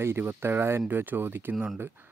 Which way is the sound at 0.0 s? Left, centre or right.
Right.